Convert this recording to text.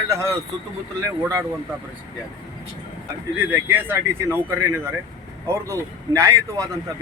ಸುತ್ತಮುತ್ತಲೇ ಓಡಾಡುವಂಥ ಪರಿಸ್ಥಿತಿ ಆಗಿದೆ. ಇದಿದೆ. KSRTC ನೌಕರರೇನಿದ್ದಾರೆ, ಅವ್ರದ್ದು ನ್ಯಾಯಯುತವಾದಂಥ.